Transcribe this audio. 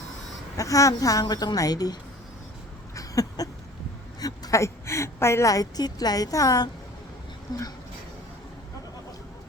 จะข้ามทางไปตรงไหนดี ไปหลายทิศหลายทาง